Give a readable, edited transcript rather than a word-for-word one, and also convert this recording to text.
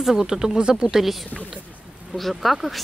Зовут, а то мы запутались тут. Уже как их?